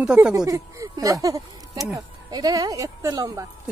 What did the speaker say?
ମୁଁ ତତେ କହୁଛି। ଦେଖ, ଏଇଟା ଏତେ ଲମ୍ବା।